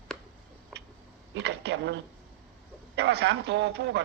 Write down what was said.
มีกันแต้มหนึ่ง แต่ว่าสามตัวปู่ก็